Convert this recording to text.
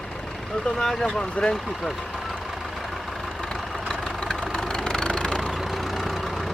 No to nagram wam z ręki coś.